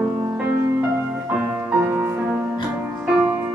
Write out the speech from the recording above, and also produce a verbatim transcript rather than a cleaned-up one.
(no speech)